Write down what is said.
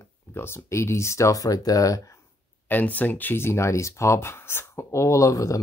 We've got some 80s stuff right there. NSYNC cheesy 90s pop. All over the